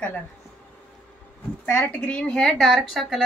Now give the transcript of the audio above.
Colour parrot green है, dark सा colour.